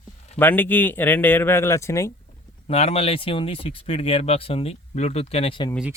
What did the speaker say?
బండికి రెండు ఎయిర్ బ్యాగులు వచ్చినాయి. నార్మల్ ఏసీ ఉంది. 6 speed gear box ఉంది. Bluetooth connection, music.